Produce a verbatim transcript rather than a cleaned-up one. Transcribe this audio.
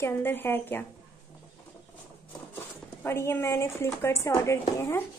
के अंदर है क्या। और ये मैंने फ्लिपकार्ट से ऑर्डर किए हैं।